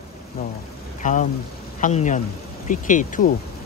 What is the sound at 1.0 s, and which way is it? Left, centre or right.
Speech, left.